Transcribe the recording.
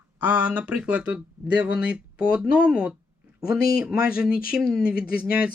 А, наприклад, от де вони по одному, вони майже нічим не відрізняються.